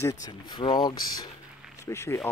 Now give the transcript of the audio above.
Lizards and frogs, especially.